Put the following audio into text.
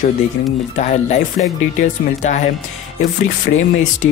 देखने को मिलता है, life like details मिलता है, एवरी फ्रेम में।